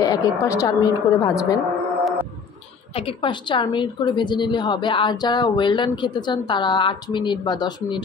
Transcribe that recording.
এক এক পাশ 4 মিনিট করে ভাজবেন। এক এক পাশ 4 মিনিট করে ভেজে নিলে হবে। আর যারা ওয়েলডান খেতে চান তারা 8 মিনিট বা 10 মিনিট।